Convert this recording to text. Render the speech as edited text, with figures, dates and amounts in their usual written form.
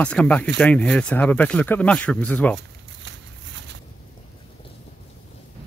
Must come back again here to have a better look at the mushrooms as well.